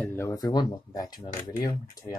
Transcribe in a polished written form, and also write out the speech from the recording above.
Hello everyone, welcome back to another video. Today